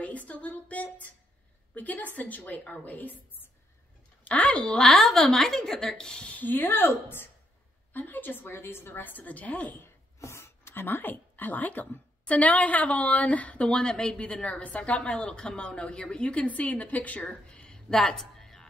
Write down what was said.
Waist a little bit. We can accentuate our waists. I love them. I think that they're cute. I might just wear these the rest of the day. I might. I like them. So now I have on the one that made me the nervous. I've got my little kimono here, but you can see in the picture that